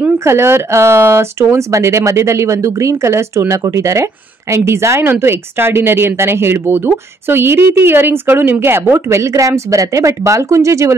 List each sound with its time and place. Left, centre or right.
0.2 s speech: right